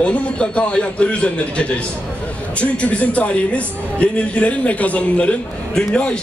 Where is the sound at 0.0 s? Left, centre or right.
Centre.